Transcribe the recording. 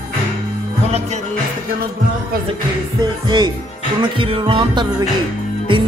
Ey,